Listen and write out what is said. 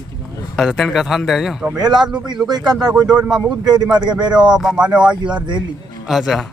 अच्छा, तिनका थान दे। तो मैं लार लुगाई कंदा कोई दौड़ में मुद के दी मत के मेरे माने आई यार जेली। अच्छा।